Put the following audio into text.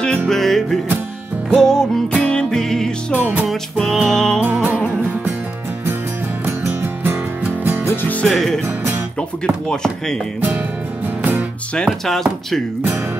It, baby? Boating can be so much fun. Then she said, don't forget to wash your hands, sanitize them too.